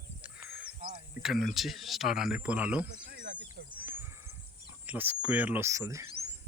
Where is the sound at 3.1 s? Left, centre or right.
Right.